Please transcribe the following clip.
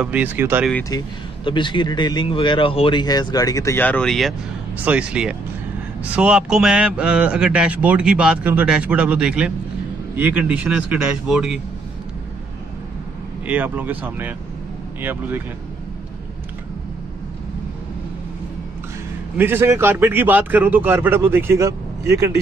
अभी इसकी उतारी हुई थी, तो अभी इसकी डिटेलिंग वगैरह हो रही है, इस गाड़ी की तैयार हो रही है। सो इसलिए आपको मैं अगर डैशबोर्ड की बात करूं तो डैशबोर्ड आप लोग देख लें, ये कंडीशन है इसके डैशबोर्ड की, ये आप लोगों के सामने है, ये आप लोग देख लें। नीचे से अगर कारपेट की बात करूं तो कारपेट आप लोग देखिएगा, ये कंडीशन।